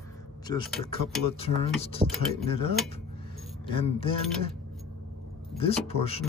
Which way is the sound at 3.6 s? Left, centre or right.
Centre.